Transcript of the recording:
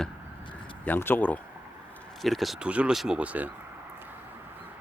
양쪽으로 이렇게 해서 두 줄로 심어 보세요.